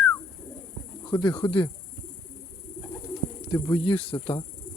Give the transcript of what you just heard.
Ходи, ходи. Ти боїшся, та?